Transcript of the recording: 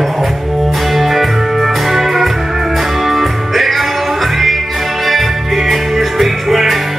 They got old Hank left in your speech wax.